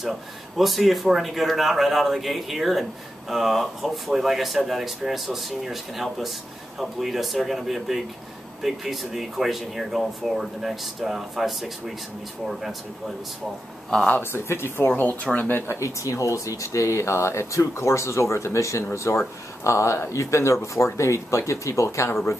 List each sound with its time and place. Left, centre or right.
0.6 s speech: centre
14.3 s speech: left
14.9 s speech: left
15.8 s speech: left
18.9 s speech: left
20.1 s speech: left